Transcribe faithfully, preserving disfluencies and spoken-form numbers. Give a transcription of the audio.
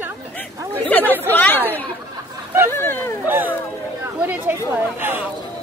I want to see what it tastes like. What it tastes like?